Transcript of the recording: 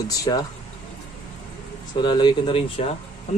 Siya. So lalagay ko na rin siya.